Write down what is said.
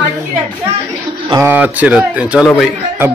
हाँ अच्छे रहते हैं। चलो भाई अब।